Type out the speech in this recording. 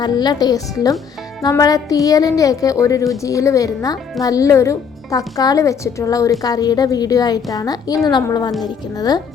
നല്ല ടേസ്റ്റിലും നമ്മുടെ തീയലിന്റെയൊക്കെ ഒരു രുചിയിൽ വരുന്ന നല്ലൊരു തക്കാളി വെച്ചിട്ടുള്ള ഒരു കറിയുടെ വീഡിയോ ആയിട്ടാണ് ഇന്ന് നമ്മൾ വന്നിരിക്കുന്നത്.